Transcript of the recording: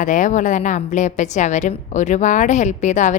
അതേപോലെ തന്നെ അമ്പിളിയപ്പച്ചി അവരും ഒരുപാട് ഹെൽപ്പ് ചെയ്തു.